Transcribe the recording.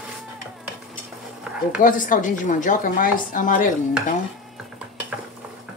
Eu gosto desse caldinho de mandioca mais amarelinho, então.